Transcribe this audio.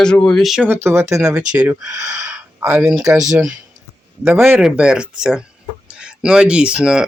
Кажу Вові, що готувати на вечерю? А він каже: давай реберця. Ну, а дійсно,